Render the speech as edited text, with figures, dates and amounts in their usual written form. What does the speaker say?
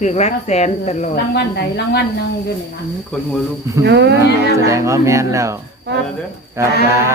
ถือหลักแสนตลอด รางวัลใดรางวัลหนึ่งอยู่นี่ล่ะ คนหัวลุก เออ แสดงว่าแม่นแล้ว เอาเด้อ ครับ